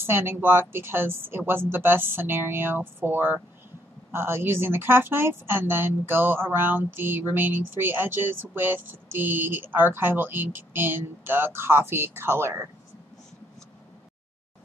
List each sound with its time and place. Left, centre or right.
0.0 s speech: right